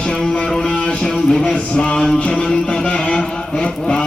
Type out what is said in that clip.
వరుణాశం వివస్వాంశమంతతః.